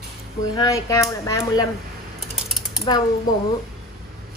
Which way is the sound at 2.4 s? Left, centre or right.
Centre.